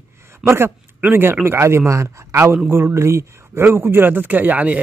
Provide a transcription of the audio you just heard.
Marka cunugan cunug caadi maahan, caawan gool u dhaliyey, wuxuuba ku jiraa dadka yacni.